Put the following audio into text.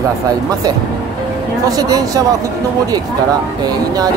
ださいませ。そして電車は藤の森駅から、稲荷。